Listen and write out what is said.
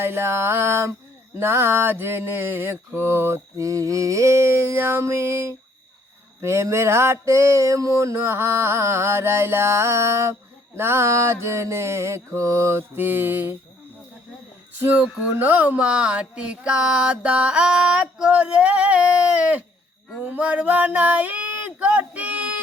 হারাইলাম না জেনে ক্ষতি, আমি প্রেমের হাটে মন হারাইলাম না জেনে ক্ষতি। শুকনো মাটি কাদা করে কুমার বানাই কটি।